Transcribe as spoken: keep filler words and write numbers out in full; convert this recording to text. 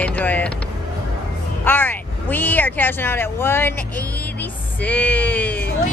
Enjoy it. All right, we are cashing out at one eighty-six.